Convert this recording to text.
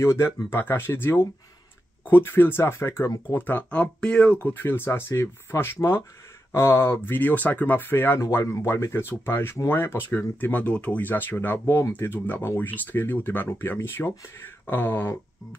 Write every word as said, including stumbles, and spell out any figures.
Odette, m pa kache di yo, kout fil sa fè ke m kontan anpil, kout fil sa se franchman, uh, videyo sa ke m ap fè a, nou wal mete sou paj mwen, paske m te mande otorizasyon dabò, m te di m dab anrejistre li, ou te ban nou pèmisyon. Uh,